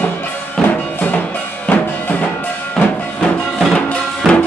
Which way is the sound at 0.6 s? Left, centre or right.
Left.